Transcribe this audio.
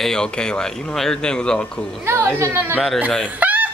A-okay. Like, you know, everything was all cool. No, no, no, no. Matter like.